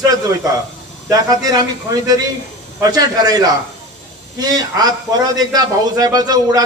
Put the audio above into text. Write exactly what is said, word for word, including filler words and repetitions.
वयता. त्या खातीर आमी खंय तरी अशें ठरयलां की आज परत एकदा भाऊसाहेबाचो उडास.